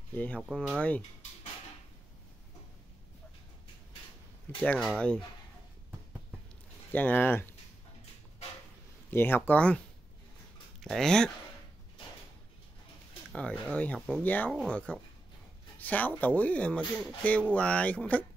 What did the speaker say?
Về học con ơi. Trang ơi. Trang à. Về học con. Lẹ. Trời ơi, học mẫu giáo rồi không. 6 tuổi mà kêu hoài không thức.